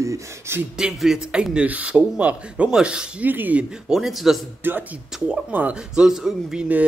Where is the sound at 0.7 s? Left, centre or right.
Centre.